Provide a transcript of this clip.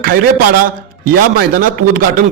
खैरेपाडा या मैदानात उद्घाटन.